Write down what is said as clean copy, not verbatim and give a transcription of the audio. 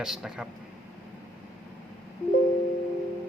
Yes นะครับ